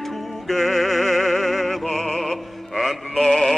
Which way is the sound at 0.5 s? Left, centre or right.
Centre.